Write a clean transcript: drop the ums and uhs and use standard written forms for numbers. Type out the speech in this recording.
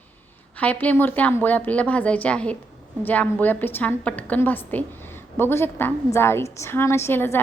हाय फ्लेमवरती आंबोळ्या आपल्याला भाजायच्या आहेत, म्हणजे आंबोळी आपली छान पटकन भाजते. बघू शकता जाळी छान अशी याला जाळी.